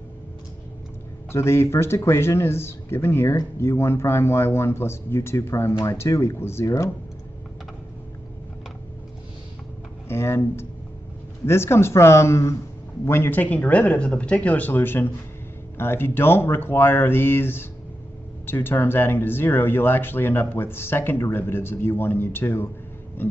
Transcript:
So the first equation is given here, u1 prime y1 plus u2 prime y2 equals 0. And this comes from when you're taking derivatives of the particular solution, if you don't require these two terms adding to 0, you'll actually end up with second derivatives of u1 and u2, and